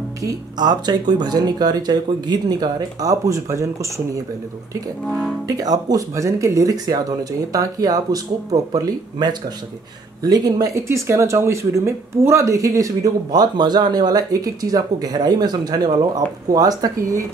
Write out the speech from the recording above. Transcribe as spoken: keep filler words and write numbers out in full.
कि आप चाहे कोई भजन निकाले, चाहे कोई गीत निकाले, आप उस भजन को सुनिए पहले तो, ठीक है ठीक है। आपको उस भजन के लिरिक्स याद होने चाहिए ताकि आप उसको प्रॉपरली मैच कर सके। लेकिन मैं एक चीज़ कहना चाहूँगा, इस वीडियो में पूरा देखिएगा, इस वीडियो को बहुत मज़ा आने वाला है। एक एक चीज़ आपको गहराई में समझाने वाला हूँ। आपको आज तक ये।